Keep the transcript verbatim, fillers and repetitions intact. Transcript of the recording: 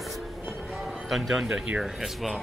Dundunda here as well.